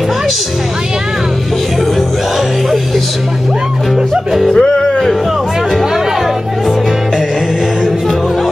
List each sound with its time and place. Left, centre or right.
4.5 s music: left